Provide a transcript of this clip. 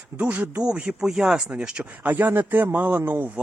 Дуже довгі пояснення, що "а я не те мала на увазі".